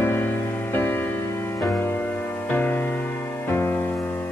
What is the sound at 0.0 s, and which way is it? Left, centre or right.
Music, left.